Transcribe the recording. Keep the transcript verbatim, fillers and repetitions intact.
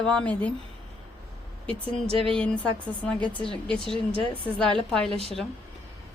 Devam edeyim. Bitince ve yeni saksısına getir, geçirince sizlerle paylaşırım.